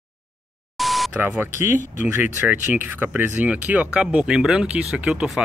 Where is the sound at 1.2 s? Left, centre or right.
Right.